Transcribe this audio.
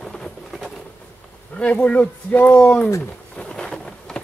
Revolution!